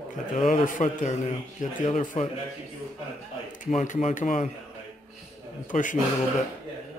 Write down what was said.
Get the other foot there now. Get the other foot. Come on, come on, come on. I'm pushing you a little bit.